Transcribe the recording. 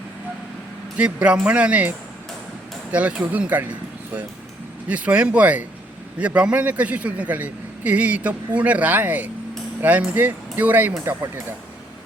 ती ब्राह्मणाने त्याला शोधून काढली. स्वयं. ही स्वयंभू आहे. म्हणजे ब्राह्मणाने कशी शोधून काढली की ही इथं पूर्ण राय आहे. राय म्हणजे देवराई म्हणतो आपण त्याचा.